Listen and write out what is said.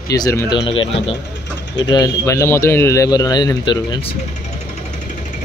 చూసారు మెత్తగా ఉన్న కాయలు మొత్తం. ఇటు బండి మొత్తం లేబర్ అనేది నింపుతారు ఫ్రెండ్స్.